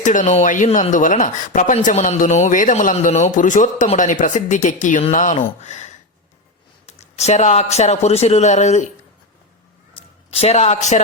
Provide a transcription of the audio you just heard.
శ్రేష్ఠుడను అయ్యున్నందువలన ప్రపంచమునందును వేదములందును పురుషోత్తముడని ప్రసిద్ధికెక్కియున్నాను. క్షరాక్షర పురుషుల.